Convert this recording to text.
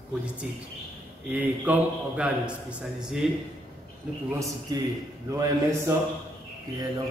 Politique. Et comme organe spécialisé, nous pouvons citer l'OMS, qui est